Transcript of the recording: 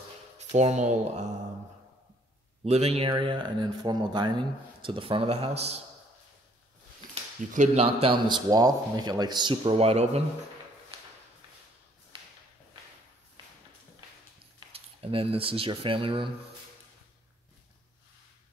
Formal living area and then formal dining to the front of the house. You could knock down this wall, make it like super wide open. And then this is your family room.